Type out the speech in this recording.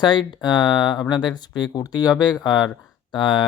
আপনাদের স্প্রে করতেই হবে। আর।